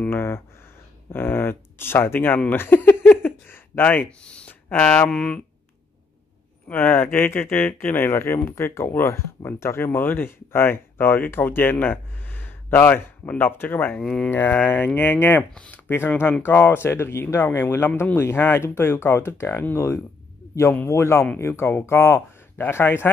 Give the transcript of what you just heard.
Xài tiếng Anh đây. À, cái này là cái cũ rồi, mình cho cái mới đi. Đây rồi, cái câu trên nè. Rồi mình đọc cho các bạn nghe nghe. Việc hoàn thành core sẽ được diễn ra vào ngày 15 tháng 12. Chúng tôi yêu cầu tất cả người dùng vui lòng yêu cầu core đã khai thác.